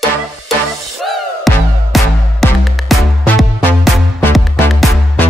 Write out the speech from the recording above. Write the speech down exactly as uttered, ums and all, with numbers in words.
(no speech)